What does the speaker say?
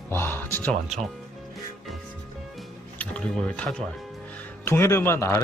와, 진짜 많죠. 맞습니다. 그리고 여기 타조알. 동해르만.